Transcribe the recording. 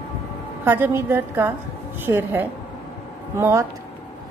ख्वाजा मीर दर्द का शेर है, मौत।